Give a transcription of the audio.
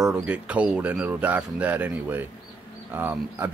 Bird will get cold and it'll die from that anyway. I